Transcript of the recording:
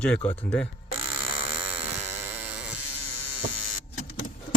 문제일 것 같은데.